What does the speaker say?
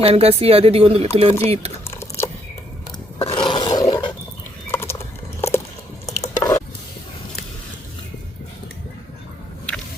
ಯಾನ್ ಗಸಿ ಅದೇ ದಿವೊಂದುಲ್ಲೆ ತುಲೆ ಒಂಜಿ ಈತ್.